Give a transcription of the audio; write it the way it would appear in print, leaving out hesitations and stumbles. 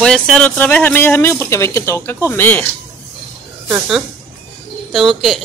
Voy a hacer otra vez, amigas, amigos, porque ven que tengo que comer. Ajá. Tengo que.